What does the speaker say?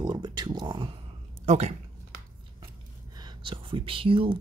A little bit too long. Okay. So if we peel